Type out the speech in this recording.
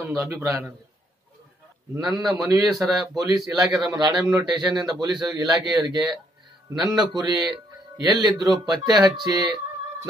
ಒಂದು ಅಭಿಪ್ರಾಯ ನನಗೆ. ನನ್ನ ಮನವಿ ಸರ, ಪೊಲೀಸ್ ಇಲಾಖೆ, ನಮ್ಮ ರಾಣೆಬೆನ್ನೂರು ಸ್ಟೇಷನ್ನಿಂದ ಪೊಲೀಸ್ ಇಲಾಖೆಯವರಿಗೆ ನನ್ನ ಕುರಿ ಎಲ್ಲಿದ್ದರೂ ಪತ್ತೆ ಹಚ್ಚಿ.